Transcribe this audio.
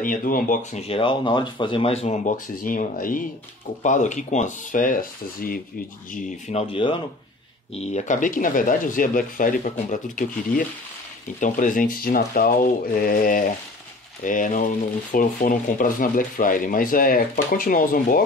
Linha do unboxing em geral, na hora de fazer mais um unboxingzinho aí, ocupado aqui com as festas de final de ano, e acabei que na verdade usei a Black Friday para comprar tudo que eu queria. Então presentes de Natal não foram comprados na Black Friday. Mas para continuar os unboxings,